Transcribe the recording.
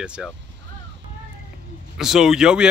So here we